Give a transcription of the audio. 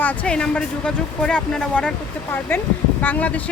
আছে, এই নাম্বারে যোগাযোগ করে আপনারা অর্ডার করতে পারবেন বাংলাদেশে।